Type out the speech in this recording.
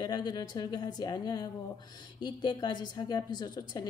멸하기를 즐겨하지 아니하고 이때까지 자기 앞에서 쫓아내.